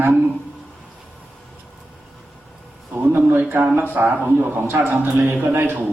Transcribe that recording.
นั้น ศูนย์อำนวยการรักษาผลประโยชน์ของชาติทางทะเลก็ได้ถูก